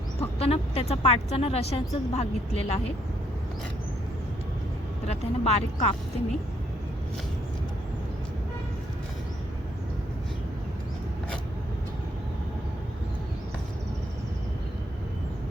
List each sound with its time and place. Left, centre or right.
0.2 s speech: left
5.0 s speech: left